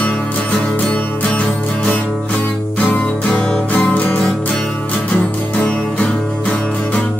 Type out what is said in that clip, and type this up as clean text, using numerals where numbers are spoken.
(no speech)